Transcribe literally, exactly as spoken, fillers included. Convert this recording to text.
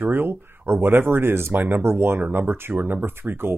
Or whatever it is, my number one or number two or number three goal.